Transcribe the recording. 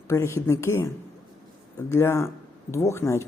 Перехідники для двох навіть.